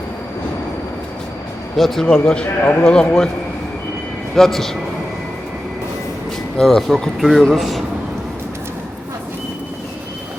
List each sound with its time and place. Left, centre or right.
1.7 s speech: centre
2.6 s a man's voice: left
2.8 s speech: centre
4.4 s speech: centre
6.6 s speech: centre